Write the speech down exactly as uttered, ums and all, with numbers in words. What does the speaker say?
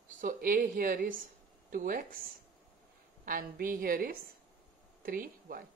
So A here is two x and B here is three y.